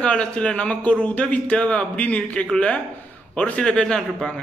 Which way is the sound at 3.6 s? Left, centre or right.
Centre.